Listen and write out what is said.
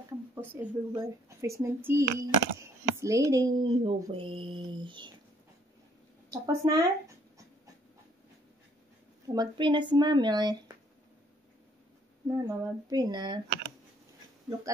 Campus everywhere. Freshman tea is leading your way. Tapos na? Mag-pray na si Mama. Mama, mag-pray na. Look.